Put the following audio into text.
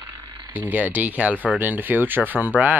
You can get a decal for it in the future from Brad.